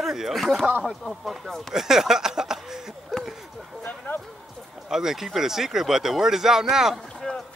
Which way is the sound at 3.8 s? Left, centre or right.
Left.